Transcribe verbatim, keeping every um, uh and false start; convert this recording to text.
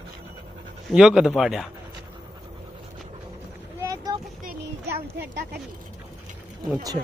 यो कद पाड़िया? वे दो कुत्ते नहीं जाऊं थे अड्डा करनी। अच्छा।